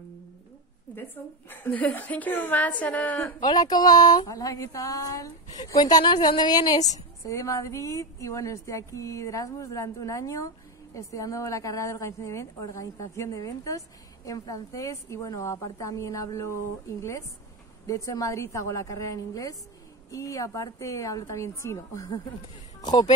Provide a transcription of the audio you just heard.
That's all. Thank you very much, Anna. Hola, Koba. Hola, ¿qué tal? Cuéntanos de dónde vienes. Soy de Madrid y bueno, estoy aquí de Erasmus durante un año estudiando la carrera de organización de eventos en francés y bueno, aparte también hablo inglés. De hecho, en Madrid hago la carrera en inglés y aparte hablo también chino. Jope.